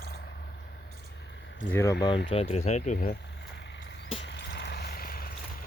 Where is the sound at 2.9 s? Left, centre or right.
Left.